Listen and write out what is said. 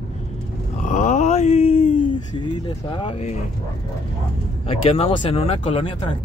Ay, sí le sabe. Aquí andamos en una colonia tranquila.